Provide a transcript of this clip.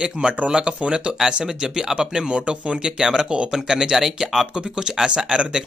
एक मोटोरोला का फोन है। तो ऐसे में जब भी आप अपने मोटो फोन के कैमरा को ओपन करने जा रहे हैं कि आपको भी कुछ ऐसा एरर देखने